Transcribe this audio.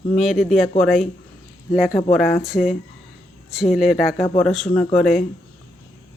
মেয়ের দিয়া করাই, লেখাপড়া আছে, ছেলে ঢাকা পড়াশোনা করে।